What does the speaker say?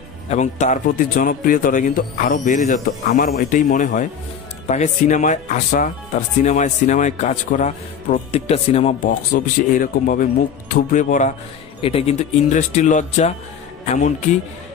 এবং তার প্রতি জনপ্রিয়তাটা কিন্তু আরও বেড়ে যেত। আমার এটাই মনে হয়। তাকে সিনেমায় আসা, তার সিনেমায় সিনেমায় কাজ করা, প্রত্যেকটা সিনেমা বক্স অফিসে এরকমভাবে মুখ থুবড়ে পড়া, এটা কিন্তু ইন্ডাস্ট্রির লজ্জা, এমনকি।